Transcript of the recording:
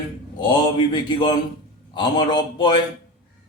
অবিবেকীগণ, আমার অব্যয়।